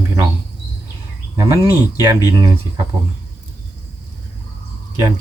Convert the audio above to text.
พี่น้อง เนี่ยมันมีแกมดินอยู่สิครับผม แกม